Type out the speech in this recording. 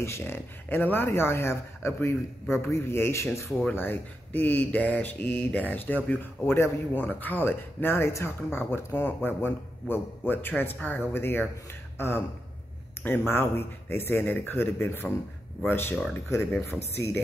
And a lot of y'all have abbreviations for like D-E-W or whatever you want to call it. Now they're talking about what's going, what transpired over there in Maui. They saying that it could have been from Russia or it could have been from C-